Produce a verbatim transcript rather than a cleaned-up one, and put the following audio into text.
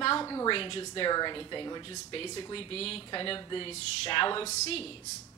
Mountain ranges there or anything. It would just basically be kind of these shallow seas.